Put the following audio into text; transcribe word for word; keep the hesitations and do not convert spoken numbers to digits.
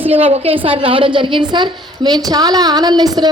ఒకేసారి రావడం జరిగింది సార్. మేము చాలా ఆనందిస్తున్నాం.